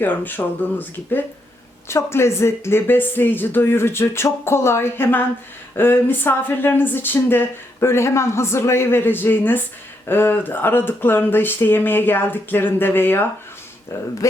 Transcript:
Görmüş olduğunuz gibi çok lezzetli, besleyici, doyurucu, çok kolay. Hemen misafirleriniz için de böyle hemen hazırlayıvereceğiniz, aradıklarında işte yemeğe geldiklerinde veya.